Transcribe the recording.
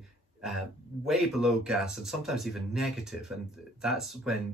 way below gas and sometimes even negative, and that's when